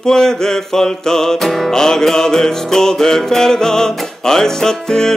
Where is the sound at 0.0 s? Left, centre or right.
Centre.